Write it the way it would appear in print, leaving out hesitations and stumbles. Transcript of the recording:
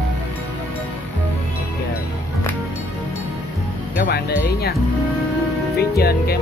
Ok, các bạn để ý nha, phía trên cái.